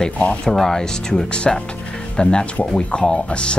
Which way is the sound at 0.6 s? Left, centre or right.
Centre.